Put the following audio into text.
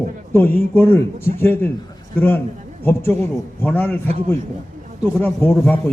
또 인권을 지켜야 될 그러한 법적으로 권한을 가지고 있고 또 그러한 보호를 받고.